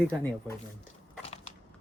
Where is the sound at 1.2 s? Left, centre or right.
Centre.